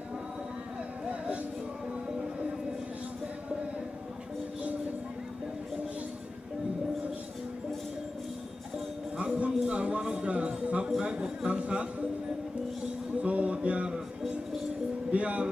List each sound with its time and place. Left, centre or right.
9.1 s music: right
13.2 s a sound: right
15.0 s music: right